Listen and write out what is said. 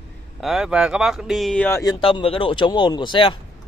Đấy, và các bác đi yên tâm về cái độ chống ồn của xe.